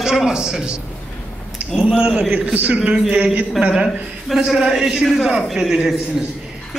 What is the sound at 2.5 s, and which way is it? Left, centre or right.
Speech, right.